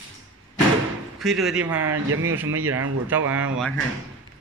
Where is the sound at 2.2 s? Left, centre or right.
Centre.